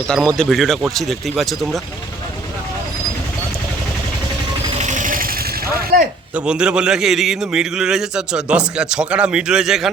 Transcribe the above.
তার মধ্যে ভিডিওটা করছি, দেখতেই পাচ্ছ তোমরা। তো বন্ধুরা বলে রাখি, এদিকে কিন্তু মিটগুলো রয়েছে, 6 কাটা মিট রয়েছে এখানে।